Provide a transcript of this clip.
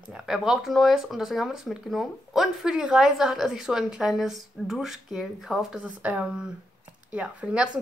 Ja, er brauchte Neues und deswegen haben wir das mitgenommen. Und für die Reise hat er sich so ein kleines Duschgel gekauft. Das ist ja, für den ganzen